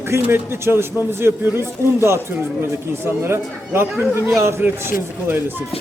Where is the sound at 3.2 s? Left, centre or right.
Right.